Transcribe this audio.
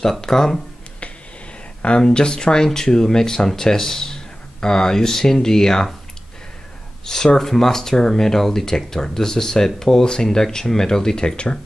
.com. I'm just trying to make some tests using the Surfmaster metal detector. This is a pulse induction metal detector.